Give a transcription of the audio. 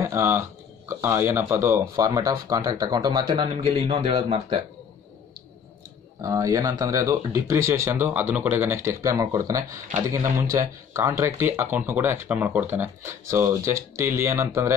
ಏನಪ್ಪ ಅದು format of contract account. ಮತ್ತು ನಾನು ನಿಮಗೆ ಇಲ್ಲಿ ಇನ್ನೊಂದು ಹೇಳೋದು ಮರ್ತೆ, ಏನಂತಂದರೆ ಅದು ಡಿಪ್ರಿಸಿಯೇಷನ್ದು, ಅದನ್ನು ಕೂಡ ಈಗ ನೆಕ್ಸ್ಟ್ ಎಕ್ಸ್ಪ್ಲೇನ್ ಮಾಡ್ಕೊಡ್ತೇನೆ. ಅದಕ್ಕಿಂತ ಮುಂಚೆ ಕಾಂಟ್ರಾಕ್ಟಿ ಅಕೌಂಟ್ನು ಕೂಡ ಎಕ್ಸ್ಪ್ಲೇನ್ ಮಾಡ್ಕೊಡ್ತೇನೆ. ಸೊ ಜಸ್ಟ್ ಇಲ್ಲಿ ಏನಂತಂದರೆ.